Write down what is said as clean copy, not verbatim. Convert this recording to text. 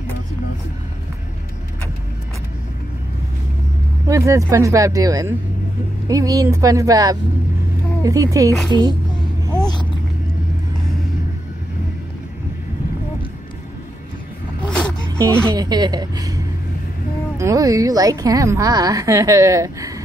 What's that SpongeBob doing? Are you eating SpongeBob? Is he tasty? Oh, you like him, huh?